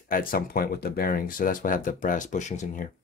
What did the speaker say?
at some point with the bearings. So that's why I have the brass bushings in here.